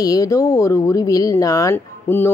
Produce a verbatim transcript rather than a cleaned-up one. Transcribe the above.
ஏதோ ஒரு உருவில் நான் உன்னோடு.